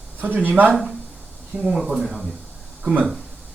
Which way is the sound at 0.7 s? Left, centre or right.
Centre.